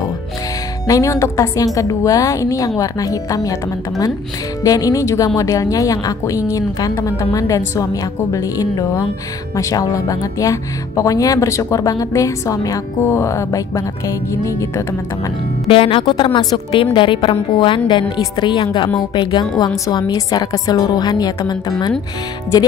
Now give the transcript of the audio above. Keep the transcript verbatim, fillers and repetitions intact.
Nah, ini untuk tas yang kedua, ini yang warna hitam ya teman-teman. Dan ini juga modelnya yang aku inginkan teman-teman, dan suami aku beliin dong. Masya Allah banget ya. Pokoknya bersyukur banget deh suami aku baik banget kayak gini gitu teman-teman. Dan aku termasuk tim dari perempuan dan istri yang gak mau pegang uang suami secara keseluruhan ya teman-teman. Jadi